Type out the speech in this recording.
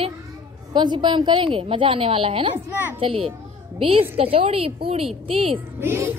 कौन सी पोएम करेंगे? मजा आने वाला है ना। चलिए, 20 कचौड़ी पूड़ी 30।